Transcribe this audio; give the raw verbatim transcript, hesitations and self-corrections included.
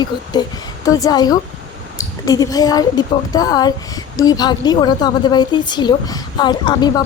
করতে। তো যাই হোক, দিদিভাই আর দীপকদা আর দুই ভাগ্নি ওরা তো আমাদের বাড়িতেই ছিল, আর আমি বাবা।